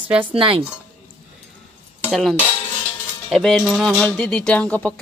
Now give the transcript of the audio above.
ଫ୍ୟାସ୍ ନାହିଁ। ଚାଲନ୍ତୁ, ଏବେ ଲୁଣ ହଳଦୀ ଦୁଇଟାଙ୍କ ପକେଇ।